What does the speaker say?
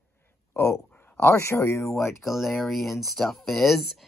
Oh, I'll show you what Galarian stuff is.